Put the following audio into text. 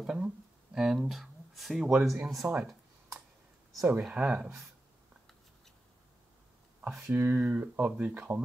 Open and see what is inside. So we have a few of the